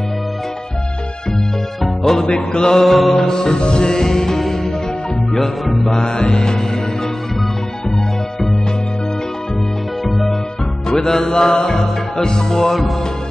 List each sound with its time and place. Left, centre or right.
2.0 s mantra: centre
2.5 s music: left
2.8 s mantra: centre
3.3 s music: left
5.4 s music: centre
5.9 s music: left
10.9 s music: left